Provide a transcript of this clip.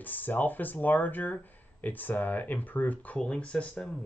Itself is larger. It's an improved cooling system.